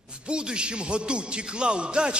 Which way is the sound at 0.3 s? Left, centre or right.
Right.